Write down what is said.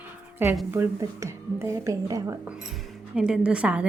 Red bull betta എന്താ പേരാവുക, അതിന്റെ എന്തോ സാധനം.